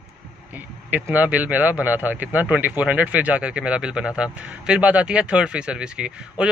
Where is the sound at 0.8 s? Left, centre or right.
Right.